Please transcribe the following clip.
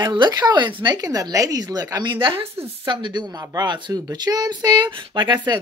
And look how it's making the ladies look. I mean, that has something to do with my bra too. But you know what I'm saying? Like I said,